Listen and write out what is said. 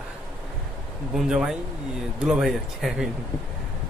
বোন জামাই, দুলাভাই আর কি, I mean.